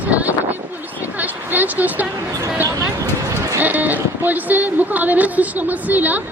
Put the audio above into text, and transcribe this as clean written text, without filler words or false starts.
Herhangi bir polise karşı direnç göstermemesine rağmen polise mukavemet suçlamasıyla.